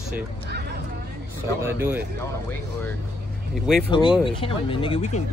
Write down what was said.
Shit. So let's do it. Y'all wanna wait or wait for what? We cameraman, nigga. We can.